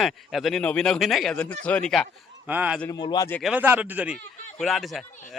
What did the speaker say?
এজনী নবীনৰ ঘৈণীয়েক, এজনী চয়নিকা, হা, এজনী মলুৱা জীয়েক। এইফালে যা দুজনী পুৰা দিছে।